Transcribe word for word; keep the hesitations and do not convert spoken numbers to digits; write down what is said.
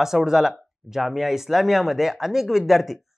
Pass out झाला. जामिया इस्लामियामध्ये अनेक विद्यार्थी.